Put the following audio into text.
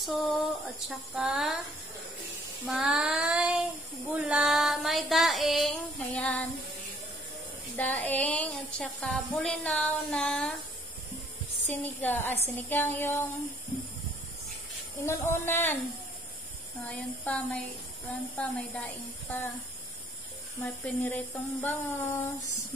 So, at saka may bula, may daing, ayan. Daing at saka bulinaw na sinigang, sinigang yung inununan. Ayun pa, may daing pa. May piniritong bangos.